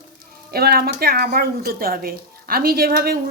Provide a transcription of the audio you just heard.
এবার আমাকে আবার উল্টোতে হবে। আমি যেভাবে।